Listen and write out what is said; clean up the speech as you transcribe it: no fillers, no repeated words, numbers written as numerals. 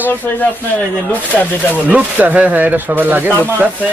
বলছে যে আপনার এই যে লুপচার যেটা বলে। লুপচার, হ্যাঁ হ্যাঁ, এটা সবার লাগে লুপচার।